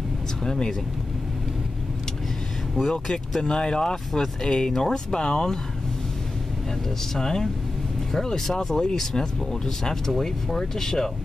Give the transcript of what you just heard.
It's quite amazing. We'll kick the night off with a northbound at this time. Currently south of Ladysmith, but we'll just have to wait for it to show.